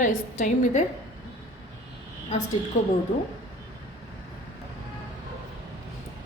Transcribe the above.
ಎಷ್ಟು ಟೈಮ್ ಇದೆ ಅಷ್ಟು ಇಟ್ಕೋಬೋದು.